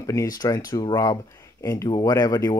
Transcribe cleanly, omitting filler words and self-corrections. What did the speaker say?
Companies trying to rob and do whatever they want.